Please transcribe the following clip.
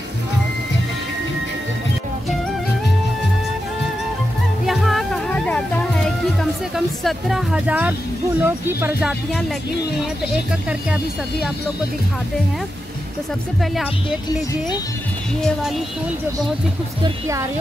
यहाँ कहा जाता है कि कम से कम 17,000 फूलों की प्रजातियाँ लगी हुई हैं। तो एक एक करके अभी सभी आप लोग को दिखाते हैं। तो सबसे पहले आप देख लीजिए ये वाली फूल जो बहुत ही खूबसूरत क्यारियों।